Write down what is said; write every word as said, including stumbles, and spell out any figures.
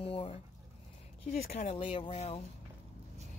More. She just kind of lay around.